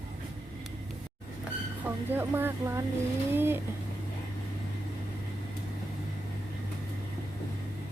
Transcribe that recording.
ของเยอะมากร้านนี้